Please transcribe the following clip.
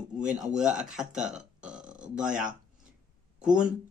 وين أوراقك حتى ضايعة. كون.